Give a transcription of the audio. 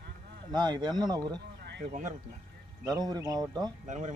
நான் இது என்னண்ணா ஊர்? இது கொங்கரப்பட்டினம். தருமபுரி மாவட்டம். தருமபுரி.